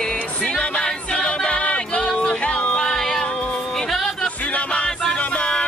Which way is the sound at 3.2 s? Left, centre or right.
Left.